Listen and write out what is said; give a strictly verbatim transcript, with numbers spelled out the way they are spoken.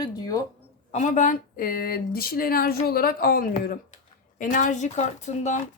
Diyor. Ama ben e, dişil enerji olarak almıyorum. Enerji kartından.